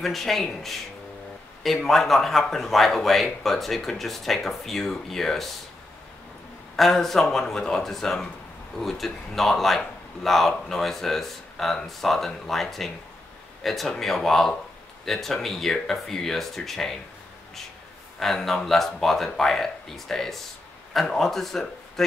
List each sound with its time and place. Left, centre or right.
0.0 s a man's voice: centre
6.8 s a man's voice: centre
18.2 s a man's voice: centre